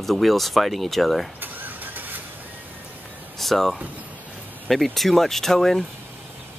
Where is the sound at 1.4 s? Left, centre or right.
Right.